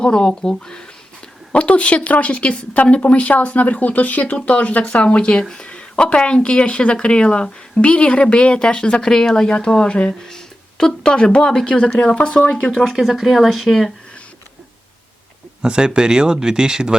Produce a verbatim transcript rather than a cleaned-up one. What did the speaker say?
Року. Отут ще трошечки там не поміщалося наверху, то ще тут теж так само є. Опеньки я ще закрила, білі гриби теж закрила я теж. Тут теж бобиків закрила, фасольків трошки закрила ще. На цей період дві тисячі двадцятого.